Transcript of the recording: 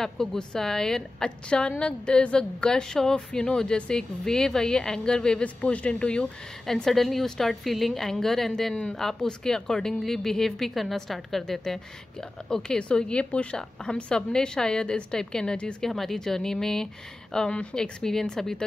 आपको गुस्सा आए, अचानक there is a gush of जैसे एक वेव आई है, anger wave is pushed into you and suddenly you start feeling anger and then आप उसके अकॉर्डिंगली बिहेव भी करना स्टार्ट कर देते हैं। ओके, सो ये पुश हम सब ने शायद इस टाइप के एनर्जीज़ के हमारी जर्नी में एक्सपीरियंस अभी तक।